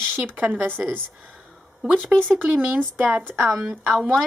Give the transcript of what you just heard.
Sheep canvases, which basically means that I wanted